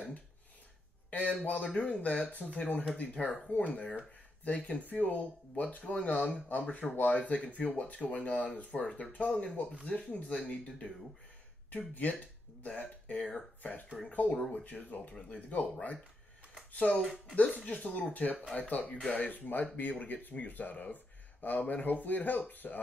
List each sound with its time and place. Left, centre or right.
1.1 s speech: left
1.6 s speech: left
11.9 s speech: left
12.6 s speech: left
17.0 s speech: centre
17.6 s speech: left